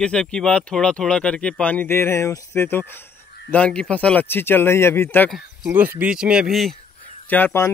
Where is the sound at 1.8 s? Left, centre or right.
Left.